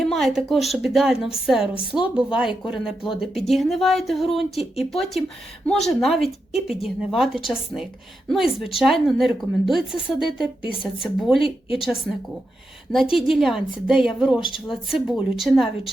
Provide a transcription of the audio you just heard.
Немає такого, щоб ідеально все росло, буває, коренеплоди підігнивають в ґрунті і потім може навіть і підігнивати часник. Ну і, звичайно, не рекомендується садити після цибулі і часнику. На тій ділянці, де я вирощувала цибулю чи навіть